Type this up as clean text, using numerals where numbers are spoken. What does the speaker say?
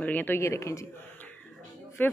मिल रही हैं। तो ये देखें जी।